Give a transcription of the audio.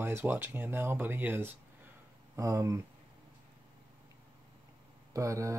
Why he's watching it now, but he is. But